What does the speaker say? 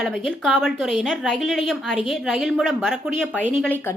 தலைமையில் காவல்துறையினர் ரயில் நிலையம் அருகே ரயில் மூலம் வரக்கூடிய பயணிகளை.